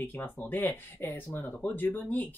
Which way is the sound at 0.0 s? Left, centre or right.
Left.